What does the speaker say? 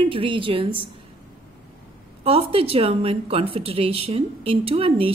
Regions of the German Confederation into a